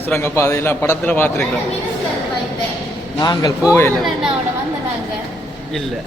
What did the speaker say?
சுரங்கப்பாதையெல்லாம் படத்தில் பார்த்துருக்குறோம். நாங்கள் போகல. இல்லை.